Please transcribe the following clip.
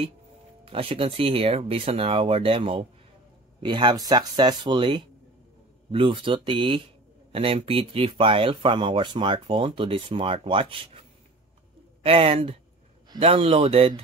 As you can see here, based on our demo, we have successfully Bluetoothed an MP3 file from our smartphone to the smartwatch and downloaded.